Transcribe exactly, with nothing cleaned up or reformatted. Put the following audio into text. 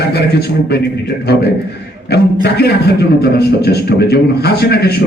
তার দ্বারা কিছু বেনিফিটেড হবে এবং তাকে রাখার জন্য তারা সচেষ্ট হবে। যেমন হাসিনাকে।